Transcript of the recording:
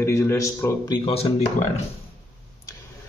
There is less precaution required.